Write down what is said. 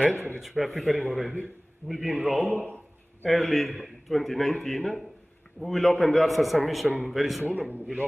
Which we are preparing already, will be in Rome, early 2019. We will open the ARSAT submission very soon. I mean, we'll